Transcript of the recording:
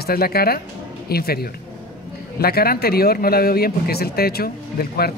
Esta es la cara inferior. La cara anterior no la veo bien porque es el techo del cuarto.